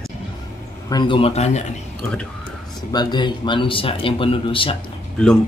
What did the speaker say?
Kan gue mau tanya nih. Waduh. Sebagai manusia yang penuh dosa. Belum.